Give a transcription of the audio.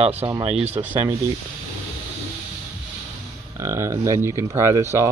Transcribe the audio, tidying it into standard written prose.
Out some, I used a semi-deep. And then you can pry this off.